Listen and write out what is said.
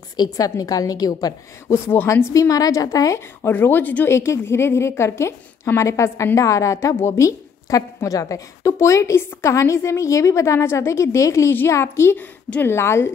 एक साथ निकालने के ऊपर। उस वो हंस भी मारा जाता है और रोज जो एक एक धीरे धीरे करके हमारे पास अंडा आ रहा था वो भी खत्म हो जाता है। तो पोएट इस कहानी से हमें ये भी बताना चाहते हैं कि देख लीजिए आपकी जो